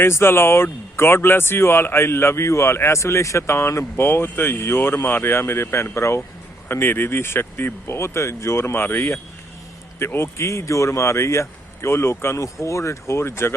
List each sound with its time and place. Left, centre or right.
0.0 s speech: left